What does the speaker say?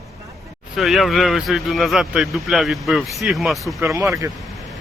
Все, я вже ось йду назад, та й дупля відбив Сігма супермаркет.